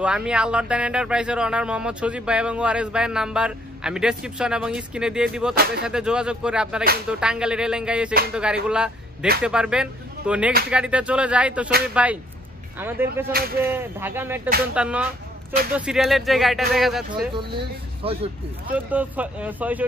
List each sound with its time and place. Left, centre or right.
0.0 s speech: centre
13.3 s speech: right
13.7 s speech: centre
17.4 s speech: centre
18.9 s speech: centre